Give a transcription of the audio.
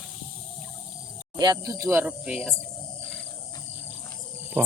এত জোয়ার উঠবে।